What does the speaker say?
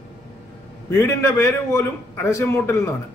വീടിന്റെ പേര് പോലും അരശുമൂട്ടിൽ നിന്നാണ്.